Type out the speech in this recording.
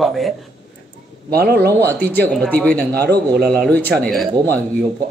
ပါမယ်။ ဘာလို့လုံးဝအတိအကျကိုမသိပေးနဲ့ငါတို့ကိုလာလာလွေးချနေတယ်ဘောမယူ။